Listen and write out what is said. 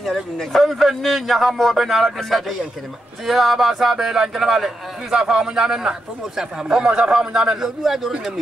Feŋ feŋ niŋ ɲahamoo be naa la duŋ na jee. Kiilaa be a saabe la kenema le. Fo i si a fahaamu ɲaameŋ na. Fo moolu si a fahaamu. Fo moolu si a fahaamu ɲaameŋ na. Yo, duwaa doroŋ ne mu.